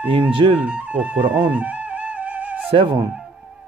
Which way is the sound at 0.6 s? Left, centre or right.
Right.